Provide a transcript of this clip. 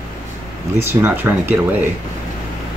At least you're not trying to get away.